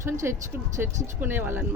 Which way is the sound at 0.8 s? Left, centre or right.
Right.